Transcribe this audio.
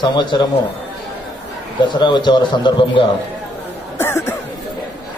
సంవత్సరము దసరా ఉత్సవాల సందర్భంగా.